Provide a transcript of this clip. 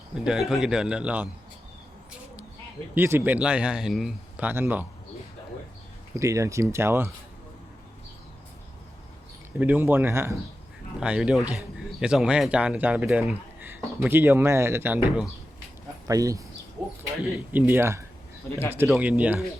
มันเดินเพิ่งจะเดินรอบ21 ไร่ฮะ เห็นพระท่านบอก กุฏิอาจารย์คิมเจ้าอะ เดี๋ยวไปดูข้างบนนะฮะ ถ่ายวิดีโอเดี๋ยวส่งให้อาจารย์อาจารย์ไปเดิน เมื่อกี้โยมแม่อาจารย์ไปดู ไป อินเดีย ธุดงค์อินเดีย